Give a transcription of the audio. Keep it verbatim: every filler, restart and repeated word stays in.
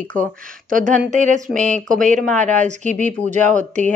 हो। तो धनतेरस में कुबेर महाराज की भी पूजा होती है।